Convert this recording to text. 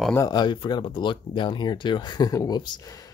Oh, I forgot about the look down here too. Whoops.